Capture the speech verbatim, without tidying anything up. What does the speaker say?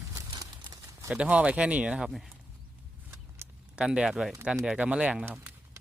ก็จะห่อไปแค่นี้นะครับนี่ กันแดดไว้กันแดดกันแมลงนะครับ